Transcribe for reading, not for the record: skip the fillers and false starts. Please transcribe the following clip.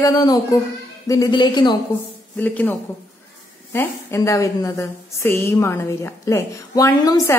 നോക്കൂ, ഇതിലേക്ക് നോക്കൂ, ഇതിലേക്ക് നോക്കൂ. എന്താ വരുന്നത്? സെയിം ആണ് വരിക അല്ലെ? 1ഉം.